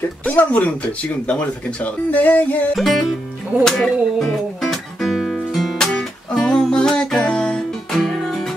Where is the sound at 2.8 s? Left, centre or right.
Centre.